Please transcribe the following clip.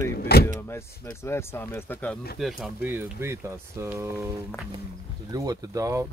Bija, mēs vērsāmies, tā kā, nu, tiešām bija tās ļoti daudz.